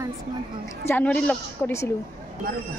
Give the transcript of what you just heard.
জানুৱাৰীত লগ কৰিছিলোঁ।